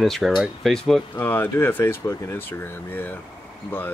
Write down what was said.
Instagram, right? Facebook? I do have Facebook and Instagram, yeah. But